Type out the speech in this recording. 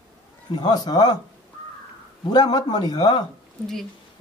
हंस, बुरा मत मनी ह। जी।